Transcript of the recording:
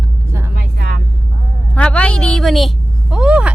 บ่าย 3 หาไว้ดีบ่นี่ โอ้